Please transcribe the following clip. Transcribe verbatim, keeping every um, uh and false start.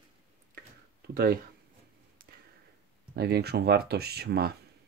Tutaj największą wartość ma.